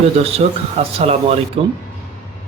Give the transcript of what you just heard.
প্রিয় দর্শক, আসসালামু আলাইকুম।